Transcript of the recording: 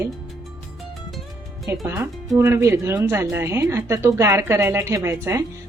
हे पहा, पूर्ण विरघळून झालं आहे. आता तो गार करायला ठेवायचा आहे.